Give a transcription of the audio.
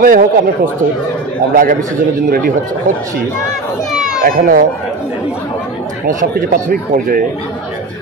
হোক, আমরা প্রস্তুত, আমরা আগামী সিজনের জন্য রেডি হচ্ছি। এখনও সব কিছু প্রাথমিক পর্যায়ে।